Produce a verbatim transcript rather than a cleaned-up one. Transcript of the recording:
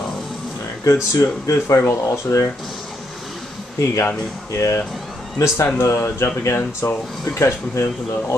Um, all right, good, good fireball to Ultra there. He got me, yeah. Mistimed the jump again, so good catch from him from the.